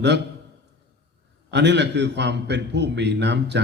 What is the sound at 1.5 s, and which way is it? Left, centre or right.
A man's voice, right.